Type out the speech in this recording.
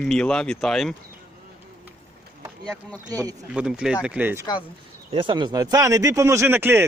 Міла, вітаємо. Як воно клеїться? Будемо клеїти Так, наклеєчку. Розказуй. Я сам не знаю. Цан, іди поможи наклеїти.